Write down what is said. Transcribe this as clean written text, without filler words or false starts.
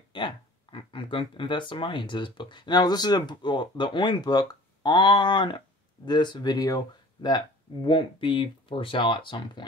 Yeah, I'm going to invest some money into this book. Now, this is the only book on this video that won't be for sale at some point.